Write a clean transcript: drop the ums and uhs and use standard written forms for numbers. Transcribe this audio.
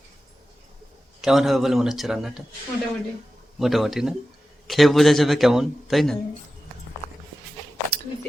কেমন হবে বলে মনে হচ্ছে রান্নাটা? মোটামুটি। মোটামুটি না, খেয়ে বোঝা যাবে কেমন, তাই না?